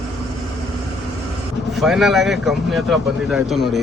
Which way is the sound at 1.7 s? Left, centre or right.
Centre.